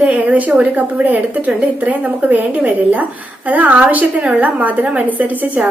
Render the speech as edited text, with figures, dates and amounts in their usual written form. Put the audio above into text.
ഏകദേശം 1 കപ്പ് ഇവിടെ എടുത്തിട്ടുണ്ട്. ഇത്രയും നമുക്ക് വേണ്ടി വരില്ല. അത് ആവശ്യത്തിനുള്ള മധുരം അനുസരിച്ച്.